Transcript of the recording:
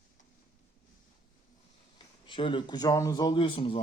Şöyle kucağınıza alıyorsunuz.